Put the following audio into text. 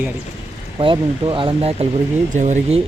ಗಾಡಿ ವಯ ಬಂದ್ಬಿಟ್ಟು ಆಳಂದ, ಕಲಬುರಗಿ, ಜೇವರ್ಗಿ.